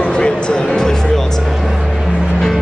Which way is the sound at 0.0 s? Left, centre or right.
Left.